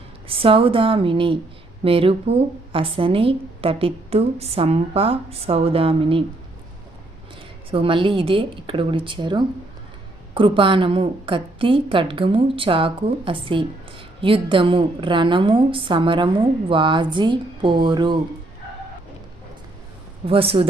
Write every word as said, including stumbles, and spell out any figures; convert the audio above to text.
సౌదామిని మెరుపు, అసని, తటిత్తు, సంప, సౌదామిని. సో మళ్ళీ ఇదే ఇక్కడ కూడా ఇచ్చారు. కృపానము కత్తి, ఖడ్గము, చాకు, అసి. యుద్ధము రణము, సమరము, వాజి, పోరు. వసుధ.